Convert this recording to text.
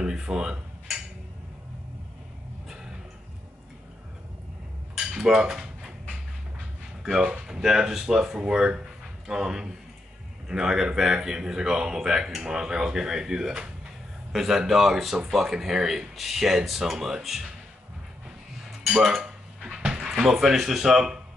Be fun. But yo, Dad just left for work. Now I got a vacuum. He's like, oh, I'm gonna vacuum. I was like, I was getting ready to do that. Because that dog is so fucking hairy, it sheds so much. But I'm gonna finish this up.